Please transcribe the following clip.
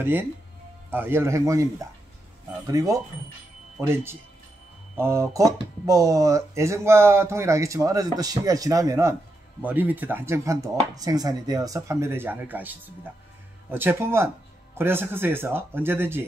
그린, 옐로우 형광입니다. 그리고 오렌지. 곧 뭐 예전과 동일하겠지만 어느 정도 시기가 지나면은 뭐 리미티드 한정판도 생산이 되어서 판매되지 않을까 싶습니다. 제품은 코리아 서커스에서 언제든지.